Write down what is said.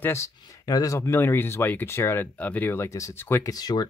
This, you know, there's a million reasons why you could share out a video like this. It's quick, it's short.